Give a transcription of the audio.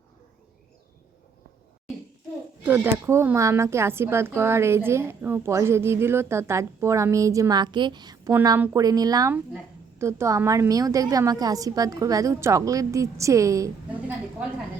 তো দেখো মা আমাকে আশীর্বাদ করার এই যে পয়সা দিয়ে দিল। তা তারপর আমি এই যে মাকে প্রণাম করে নিলাম। তো তো আমার মেয়েও দেখবে আমাকে আশীর্বাদ করবে, এত চকলেট দিচ্ছে।